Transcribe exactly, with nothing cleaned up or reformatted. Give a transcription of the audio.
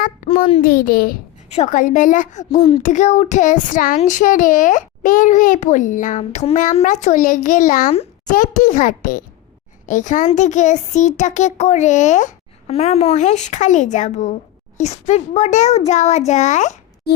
মন্দিরে। সকালবেলা ঘুম থেকে উঠে স্নান সেরে বের হয়ে পড়লাম। প্রথমে আমরা চলে গেলাম জেটিঘাটে। এখান থেকে সিটাকে করে আমরা মহেশখালী যাব। স্পিড বোটেও যাওয়া যায়।